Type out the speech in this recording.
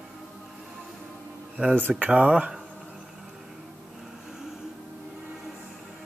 There's the car.